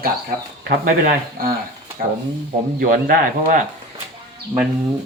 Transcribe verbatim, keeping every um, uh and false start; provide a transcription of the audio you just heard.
กัดครับ ครับไม่เป็นไร อ่าครับ ผมผมหยวนได้ เพราะว่า มัน